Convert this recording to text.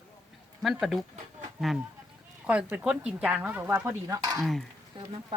มันปลาดุก นั่น คอยเป็นคนกินจางแล้วก็ว่าพอดีเนาะ เติมน้ำปลา